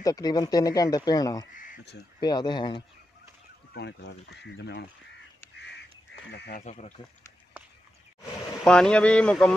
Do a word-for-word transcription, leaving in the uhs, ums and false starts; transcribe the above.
तकरीबन तीन घंटे भेना। अच्छा। पिया ते है नहीं। पानी खड़ा भी कुछ नहीं जमे होना। अल्लाह खैर सुख रखे। पानी अभी मुकम्मल।